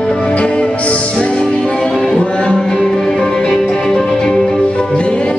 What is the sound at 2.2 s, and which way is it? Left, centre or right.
Music, left.